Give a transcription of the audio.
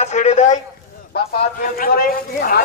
ছেড়ে দেয় বা পা চেঞ্জ করে।